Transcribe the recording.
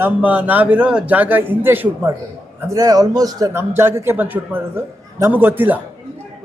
ನಾವಿರೋ ಜಾಗ ಹಿಂದೆ ಶೂಟ್ ಮಾಡಿರೋದು. ಅಂದರೆ ಆಲ್ಮೋಸ್ಟ್ ನಮ್ಮ ಜಾಗಕ್ಕೆ ಬಂದು ಶೂಟ್ ಮಾಡೋದು, ನಮಗೆ ಗೊತ್ತಿಲ್ಲ.